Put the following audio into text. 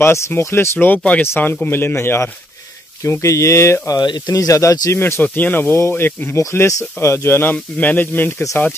बस मुखलिस लोग पाकिस्तान को मिले ना यार, क्योंकि ये इतनी ज़्यादा अचीवमेंट्स होती हैं ना, वो एक मुखलिस जो है ना मैनेजमेंट के साथ।